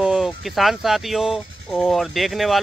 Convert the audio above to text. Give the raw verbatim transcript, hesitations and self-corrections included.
तो किसान साथियों और देखने वालों।